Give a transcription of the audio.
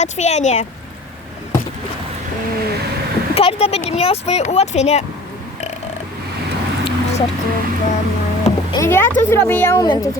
Ułatwienie. Każda będzie miała swoje ułatwienie. Ja to zrobię, ja umiem to.